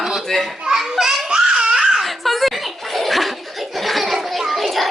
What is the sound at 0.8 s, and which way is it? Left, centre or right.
Baby laughter, centre.